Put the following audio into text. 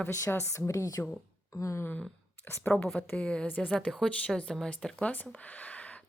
Весь час мрію спробувати зв'язати хоч щось за майстер-класом.